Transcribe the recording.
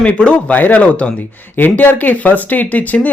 ఇప్పుడు వైరల్ అవుతోంది. ఎన్టీఆర్ కి ఫస్ట్ హిట్ ఇచ్చింది.